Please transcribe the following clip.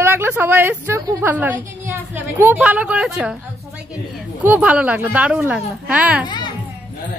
লাগলো, সবাই এসছো, খুব ভালো লাগলো, খুব ভালো করেছো, খুব ভালো লাগলো, দারুণ লাগলো। হ্যাঁ।